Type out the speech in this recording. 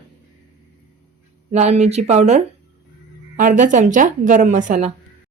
लाल मिरची पावडर, अर्धा चमचा गरम मसाला.